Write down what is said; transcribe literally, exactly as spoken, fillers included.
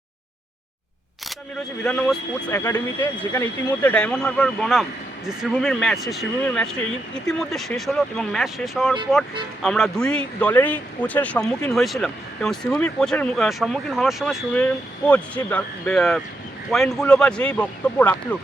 আমি রয়েছে বিধাননগর স্পোর্টস একাডেমিতে, যেখানে ইতিমধ্যে ডায়মন্ড হারবার বনাম যে শ্রীভূমির ম্যাচ, সেই শ্রীভূমির ম্যাচটি ইতিমধ্যে শেষ হলো এবং ম্যাচ শেষ হওয়ার পর আমরা দুই দলেরই কোচের সম্মুখীন হয়েছিলাম এবং শ্রীভূমির কোচের সম্মুখীন হওয়ার সময় শ্রীভূমির কোচ যে পয়েন্টগুলো বা যেই বক্তব্য রাখলো।